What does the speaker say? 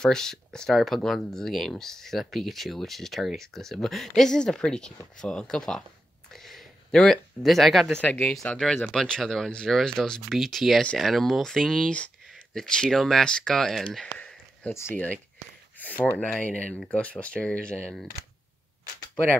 First starter Pokemon of the games, except Pikachu, which is Target exclusive. But this is a pretty cute Funko Pop. I got this at GameStop. There was a bunch of other ones. There was those BTS animal thingies, the Cheeto mascot, and let's see, like Fortnite and Ghostbusters and whatever.